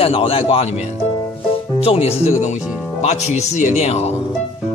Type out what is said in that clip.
在脑袋瓜里面。重点是这个东西，把曲式也练好。